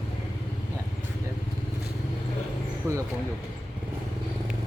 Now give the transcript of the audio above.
เนี่ยเดี๋ยว คุยกับผมอยู่